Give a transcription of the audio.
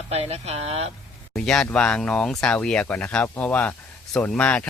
ไปนะครับ อนุญาตวางน้องซาเวียก่อนนะครับ เพราะว่าสนมาก